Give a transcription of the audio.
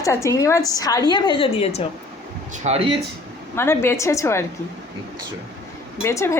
আচ্ছা, চিংড়ি মাছ ছাড়িয়ে ভেজে দিয়েছো? ছাড়িয়েছি। মানে বেছেছো আর কি। আচ্ছা। বেছে।